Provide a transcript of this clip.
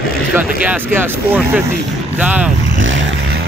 He's got the Gas Gas 450 dialed.